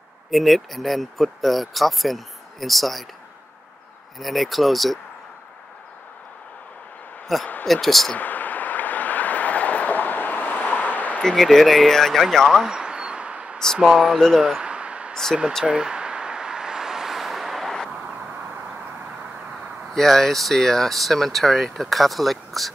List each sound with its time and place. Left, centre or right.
0.3 s speech: centre
4.2 s speech: centre
7.3 s speech: centre
8.2 s vehicle: left
11.1 s speech: centre
12.7 s a sound: centre
13.7 s speech: centre
14.6 s a sound: right
15.6 s vehicle: centre
19.9 s speech: centre